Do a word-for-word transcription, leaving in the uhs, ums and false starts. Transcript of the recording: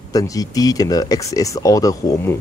等级低一点的 X S O 的火母。